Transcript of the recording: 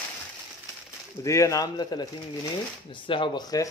ودي عاملة 30 جنيه، مساحة وبخاخ.